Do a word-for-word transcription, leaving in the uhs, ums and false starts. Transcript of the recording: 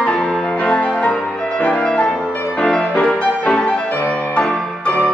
(no speech)